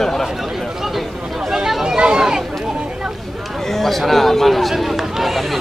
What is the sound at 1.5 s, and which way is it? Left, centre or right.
Chatter, centre.